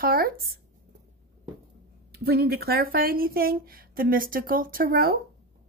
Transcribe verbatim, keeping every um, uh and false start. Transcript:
Cards. If we need to clarify anything, the Mystical Tarot.